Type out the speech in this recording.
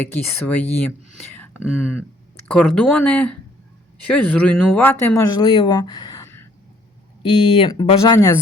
Якісь свої кордони, щось зруйнувати можливо. І бажання.